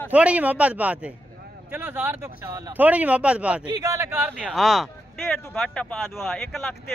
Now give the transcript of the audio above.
تھوڑی جیہی محبت پا تے۔ چلو 1000 توں گھٹا لا۔ تھوڑی جیہی محبت پا تے۔ کی گل کردے آ؟ ہاں۔ ڈیڑھ توں گھٹ پا دوا، 1 لکھ۔